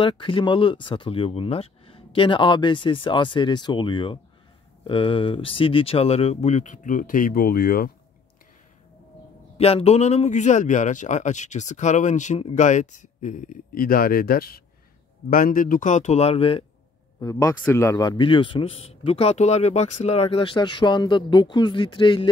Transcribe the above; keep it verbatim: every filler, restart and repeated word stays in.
Klimalı satılıyor bunlar. Gene A B S'si, A S R'si oluyor. Ee, C D çaları, Bluetooth'lu teybi oluyor. Yani donanımı güzel bir araç açıkçası. Karavan için gayet e, idare eder. Bende Ducato'lar ve Boxer'lar var biliyorsunuz. Ducato'lar ve Boxer'lar arkadaşlar şu anda dokuz litre ile